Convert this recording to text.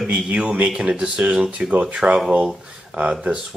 Be you making a decision to go travel this.